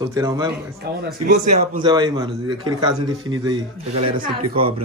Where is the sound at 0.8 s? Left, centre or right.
Right.